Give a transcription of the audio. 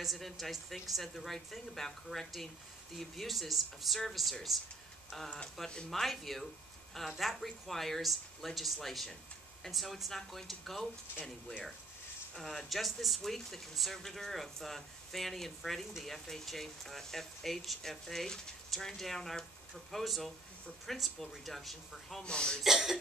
President, I think, said the right thing about correcting the abuses of servicers. But in my view, that requires legislation. And so it's not going to go anywhere. Just this week, the conservator of Fannie and Freddie, the FHFA, turned down our proposal for principal reduction for homeowners.